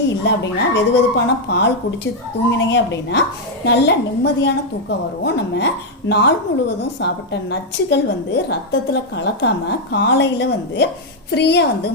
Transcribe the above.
இல்லை அப்படின்னா வெதுவெதுப்பான பால் குடித்து தூங்கினீங்க அப்படின்னா நல்ல நிம்மதியான தூக்கம் வரும். நம்ம நாள் முழுவதும் சாப்பிட்ட நச்சுக்கள் வந்து ரத்தத்தில் கலக்காமல் காலையில் வந்து ஃப்ரீயாக வந்து.